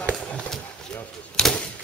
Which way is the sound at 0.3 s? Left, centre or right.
Centre.